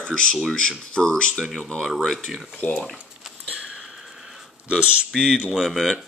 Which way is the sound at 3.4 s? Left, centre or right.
Right.